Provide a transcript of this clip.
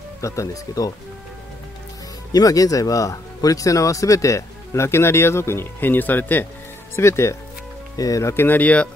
だったんですけど、今現在はポリキセナは全てラケナリア属に編入されて、全て、ラケナリア